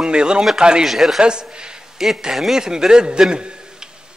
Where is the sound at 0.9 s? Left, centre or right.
Centre.